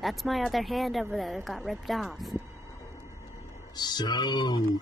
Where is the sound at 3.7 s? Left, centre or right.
Centre.